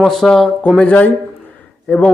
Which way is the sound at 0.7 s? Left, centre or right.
Centre.